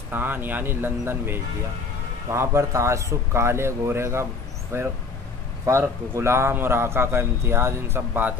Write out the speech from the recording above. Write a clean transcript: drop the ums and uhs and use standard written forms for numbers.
यानी लंदन भेज दिया। वहाँ पर तास्सुब, काले गोरे का फ़र्क, ग़ुलाम और आका का इम्तियाज़, इन सब बातों।